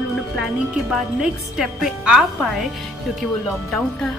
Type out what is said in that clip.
लोगों ने प्लानिंग के बाद नेक्स्ट स्टेप पे आ पाए क्योंकि वो लॉकडाउन था।